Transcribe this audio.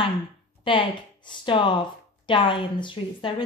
Beg, starve, die in the streets. There are